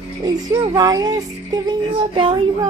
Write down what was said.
Is Urias giving you a belly rub?